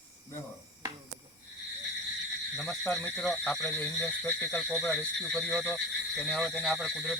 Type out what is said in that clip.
નમસ્કાર મિત્રો, આપણે જે Indian spectacled cobra rescue કર્યો હતો તેને હવે આપણે કુદરત.